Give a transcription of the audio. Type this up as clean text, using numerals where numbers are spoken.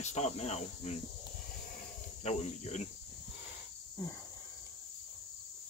Stop now. I mean, that wouldn't be good.